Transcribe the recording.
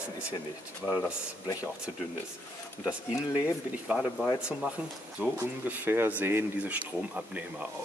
Ist hier nicht, weil das Blech auch zu dünn ist. Und das Innenleben bin ich gerade bei zu machen. So ungefähr sehen diese Stromabnehmer aus.